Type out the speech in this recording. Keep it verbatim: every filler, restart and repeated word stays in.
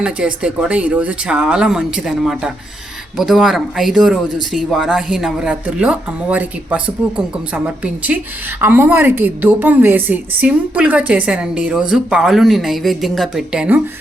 చేస్తే కూడా ఈరోజు చాలా మంచిదనమాట. బుధవారం ఐదో రోజు శ్రీ వారాహి నవరాత్రుల్లో అమ్మవారికి పసుపు కుంకుమ సమర్పించి అమ్మవారికి ధూపం వేసి సింపుల్గా చేశానండి. ఈరోజు పాలుని నైవేద్యంగా పెట్టాను.